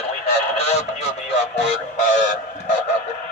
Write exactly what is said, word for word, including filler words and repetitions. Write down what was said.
We have four P O V on board our helicopter.